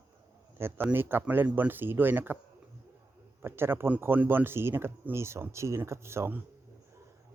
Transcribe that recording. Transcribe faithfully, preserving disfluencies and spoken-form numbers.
แต่ตอนนี้กลับมาเล่นบอลสีด้วยนะครับ พัชรพลคนบอลสีนะครับ มีสองชื่อนะครับสอง